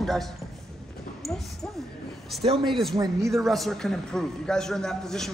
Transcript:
Guys. What's stalemate? Stalemate is when neither wrestler can improve. You guys are in that position.